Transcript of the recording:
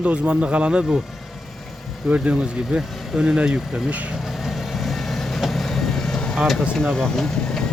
Da uzmanlık alanı bu. Gördüğünüz gibi önüne yüklemiş. Arkasına bakın.